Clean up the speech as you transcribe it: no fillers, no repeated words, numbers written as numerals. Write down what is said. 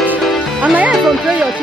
And na here from pray your.